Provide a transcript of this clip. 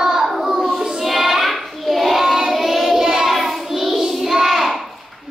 Uśmiech, kiedy jest mi źle.